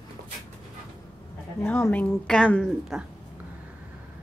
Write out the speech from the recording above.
No, me encanta.